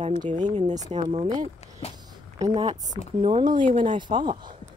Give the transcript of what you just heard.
I'm doing in this now moment. And that's normally when I fall.